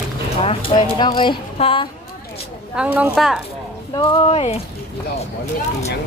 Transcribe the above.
เอ้ยพี่น้องเอ้ยพา ทางน้องตะโดย หยัง